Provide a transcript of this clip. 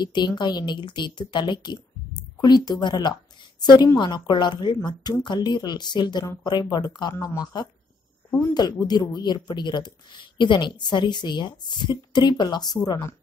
தேங்காய் எண்ணெயில் தேய்த்து தலைக்கு குளித்து வரலாம். செரிமான கோளாறுகள் மற்றும் கல்லீரல் செயல்திறன் குறைபாடு காரணமாக கூந்தல் உதிர்வு ஏற்படுகிறது. இதனை சரி செய்ய திரிபலா சூரணம்.